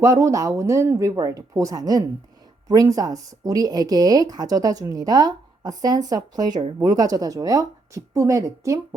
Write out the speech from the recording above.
결과로 나오는 reward, 보상은 brings us, 우리에게 가져다 줍니다. A sense of pleasure, 뭘 가져다 줘요? 기쁨의 느낌, 뭐.